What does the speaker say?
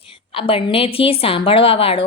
આ બંનેથી સાંભળવાવાળો.